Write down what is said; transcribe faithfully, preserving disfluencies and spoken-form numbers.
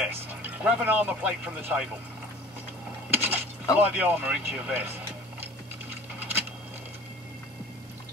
Vest. Grab an armor plate from the table. Slide the armor into your vest.